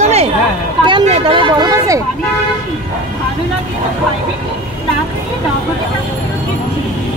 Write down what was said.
কেমনে তাহলে বরফ আছে? ভালো লাগলে তো খাইবেনই, না খেলে নগদে টাকা ফেরত দিচ্ছি।